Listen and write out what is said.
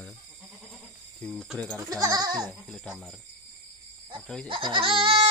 Diubrek karo damar iki lho, damar. Padahal isih bayi.